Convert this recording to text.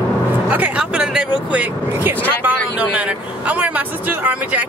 Okay, outfit of the day real quick. You can't, my bottom don't matter. I'm wearing my sister's army jacket.